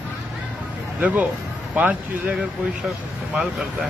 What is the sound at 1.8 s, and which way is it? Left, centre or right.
Speech, right.